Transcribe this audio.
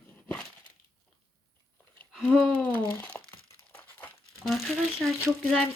Ho. Arkadaşlar çok güzel bir